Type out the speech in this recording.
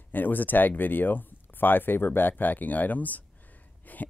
And it was a tagged video, 5 favorite backpacking items.